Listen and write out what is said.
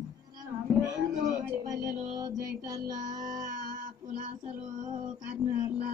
పల్లెలు, జైతల్ల, పులాసలు, కర్నూలు.